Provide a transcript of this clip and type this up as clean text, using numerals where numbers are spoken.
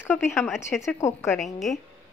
इसको भी हम अच्छे से कुक करेंगे।